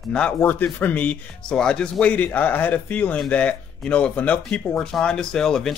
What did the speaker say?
Not worth it for me. So I just waited. I had a feeling that, you know, if enough people were trying to sell, eventually